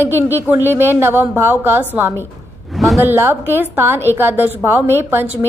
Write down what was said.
इनकी कुंडली में नवम भाव का स्वामी मंगल लाभ के स्थान एकादश भाव में पंचमे।